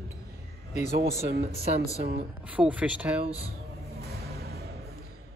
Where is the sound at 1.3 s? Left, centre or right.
Right.